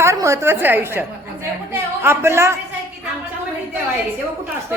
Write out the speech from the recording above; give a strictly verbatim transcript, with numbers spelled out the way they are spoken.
फार महत्वाचं आहे आयुष्यात आपला. आमच्यामध्ये देव आहे, देव कुठं असतो?